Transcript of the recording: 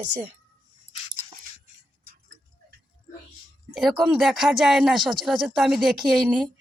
এরকম দেখা যায় না সচরাচর, তো আমি দেখিই নি।